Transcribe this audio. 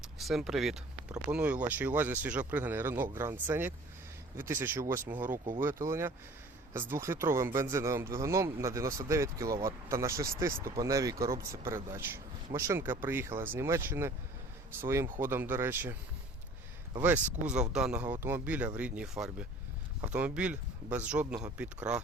Всім привіт! Пропоную вашій увазі свіжопригнаний Renault Grand Scenic 2008 року виготовлення з 2-літровим бензиновим двигуном на 99 кВт та на 6-ступеневій коробці передач. Машинка приїхала з Німеччини своїм ходом, до речі. Весь кузов даного автомобіля в рідній фарбі. Автомобіль без жодного підкрасу.